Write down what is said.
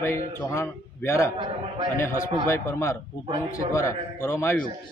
ભાઈ ચૌહાણ વ્યારા અને હસમુખભાઈ પરમાર ઉપપ્રમુખશ્રી દ્વારા કરવામાં આવ્યું.